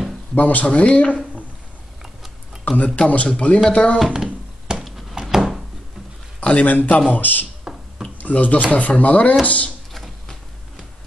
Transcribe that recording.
Vamos a medir, conectamos el polímetro, alimentamos los dos transformadores.